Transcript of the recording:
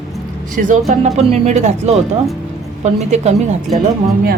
शिजवताना पण मी मीठ घातलं होतं, पण मी ते कमी घातलेलं, म्हणून मी.